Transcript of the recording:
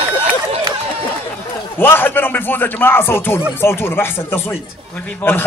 واحد منهم بيفوز يا جماعة، صوتوا لهم، صوتوا لهم، أحسن تصويت.